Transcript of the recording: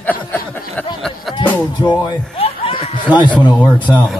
Killjoy. It's nice when it works out.